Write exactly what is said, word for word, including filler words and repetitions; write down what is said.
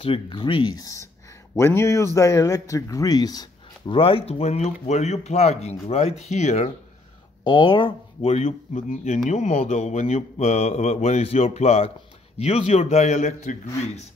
Grease. When you use dielectric grease, right when you where you plugging, right here, or where you a new model when you uh, when is your plug, use your dielectric grease.